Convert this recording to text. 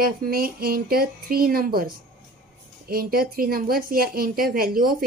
में enter three numbers, enter three numbers या enter value of.